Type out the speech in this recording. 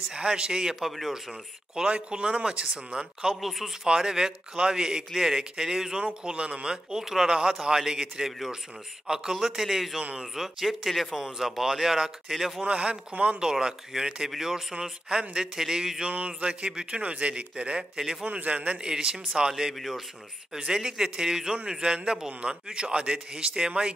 Her şeyi yapabiliyorsunuz. Kolay kullanım açısından kablosuz fare ve klavye ekleyerek televizyonun kullanımı ultra rahat hale getirebiliyorsunuz. Akıllı televizyonunuzu cep telefonunuza bağlayarak telefonu hem kumanda olarak yönetebiliyorsunuz hem de televizyonunuzdaki bütün özelliklere telefon üzerinden erişim sağlayabiliyorsunuz. Özellikle televizyonun üzerinde bulunan 3 adet HDMI